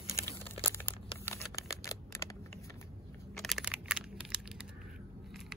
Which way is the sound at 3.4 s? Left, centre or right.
Centre.